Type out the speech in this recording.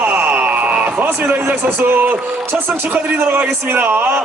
고맙습니다. 이재학 선수 첫승 축하드리도록 하겠습니다.